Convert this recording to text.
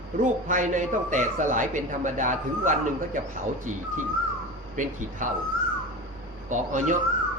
รูปภายในต้องแตกสลายเป็นธรรมดาถึงวันหนึ่งก็จะเผาจี่ทิ้ง เป็นขี้เถ้า กองอเยอะ